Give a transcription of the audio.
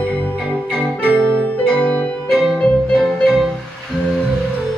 (no speech)